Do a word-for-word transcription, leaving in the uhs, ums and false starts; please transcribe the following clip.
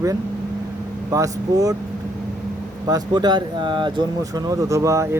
Passport passport আর জন্ম সনদ অথবা।